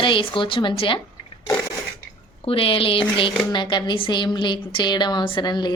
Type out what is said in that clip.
చేసుకోవచ్చు మంచిగా. కూరగాయలు ఏం లేకున్నా, కర్రీస్ ఏం చేయడం అవసరం లేదు.